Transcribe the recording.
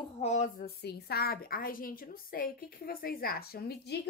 Rosa, assim, sabe? Ai, gente, não sei. O que que vocês acham? Me digam.